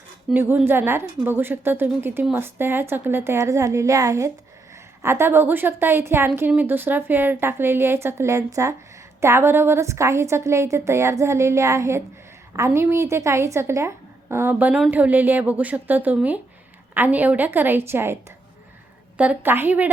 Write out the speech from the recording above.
निघून जाणार. बघू शकता तुम्ही किती मस्त ह्या चकल्या तयार झालेल्या आहेत. आता बघू शकता इथे आणखीन मी दुसरा फेर टाकलेली आहे चकल्यांचा, त्याबरोबरच काही चकल्या इथे तयार झालेल्या आहेत आणि मी इथे काही चकल्या बनवून ठेवलेली आहे, बघू शकता तुम्ही. आणि एवढ्या करायच्या आहेत. तर काही वेळ.